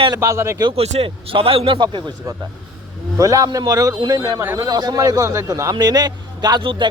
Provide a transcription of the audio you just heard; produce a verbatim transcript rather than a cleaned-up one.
বাজারে কেউ কইছে, সবাই উনার পক্ষে কইছে কথা। তাহলে আপনি মনে করেন উনি মেহমান, উনি অসম্মানিত করা যাইতো না। আপনি এনে গাজর।